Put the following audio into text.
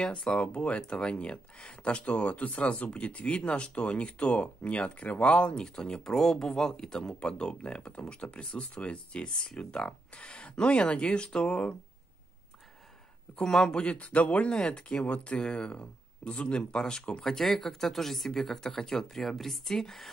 Слава богу, этого нет. Так что тут сразу будет видно, что никто не открывал, никто не пробовал и тому подобное, потому что присутствует здесь слюда. Но я надеюсь, что кума будет довольна таким вот зубным порошком. Хотя я как-то тоже себе как-то хотел приобрести.